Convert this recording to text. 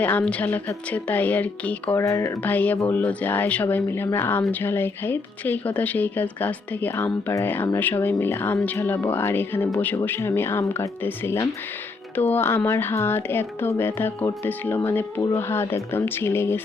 আম ঝালা খাচ্ছে, তাই আর কি করার, ভাইয়া বলল যে আয় সবাই মিলে আমরা আম ঝালাই খাই। সেই কথা সেই কাজ, গাছ থেকে আম পাড়ায় আমরা সবাই মিলে আম ঝালাবো। আর এখানে বসে বসে আমি আম কাটতেছিলাম। তো আমার হাত এত ব্যথা করতেছিল, মানে পুরো হাত একদম ছিলে গেছে।